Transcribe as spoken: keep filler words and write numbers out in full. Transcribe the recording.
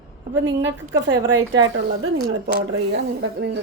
അപ്പോൾ നിങ്ങൾക്കൊക്കെ ഫേവറേറ്റ് ആയിട്ടുള്ളത് നിങ്ങളിപ്പോൾ ഓർഡർ ചെയ്യുക. നിങ്ങളുടെ.